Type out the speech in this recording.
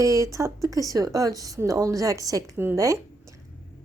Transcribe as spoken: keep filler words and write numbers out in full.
Tatlı kaşığı ölçüsünde olacak şeklinde.